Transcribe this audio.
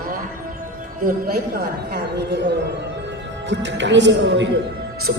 หยุดไว้ก่อนค่ะวิดีโอ พุทธกาล วิดีโอ สมัยหนึ่ง หยุด สม